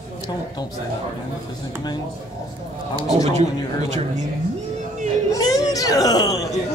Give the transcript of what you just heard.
Don't say that again, because I mean, I was trolling you earlier. But you're ninja.